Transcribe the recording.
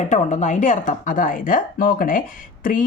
വട്ടം ഉണ്ടെന്ന് അതിന്റെ അർത്ഥം. അതായത് നോക്കണേ, 3.